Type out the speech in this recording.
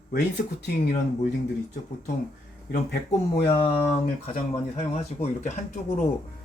Wainscoting이라는 몰딩들이 있죠. 보통 이런 배꼽 모양을 가장 많이 사용하시고 이렇게 한쪽으로